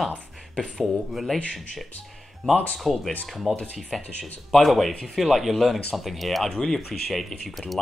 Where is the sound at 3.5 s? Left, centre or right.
Right.